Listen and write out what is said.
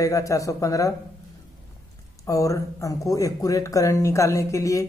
415। और हमको accurate current निकालने के लिए।